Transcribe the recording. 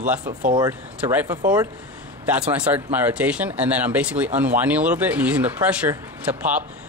Left foot forward to right foot forward. That's when I start my rotation, and then I'm basically unwinding a little bit and using the pressure to pop.